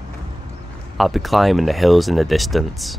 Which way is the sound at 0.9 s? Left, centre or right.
Centre.